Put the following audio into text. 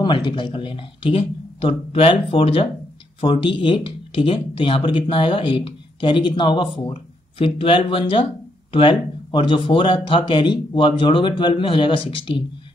Multiply कर लेना है, ठीक है। तो 12 4 जा 48, ठीक है। तो यहाँ पर कितना आएगा 8, कैरी कितना होगा 4, फिर 12 1 जा 12 और जो 4 था कैरी वो आप जोड़ोगे 12 में हो जाएगा 16।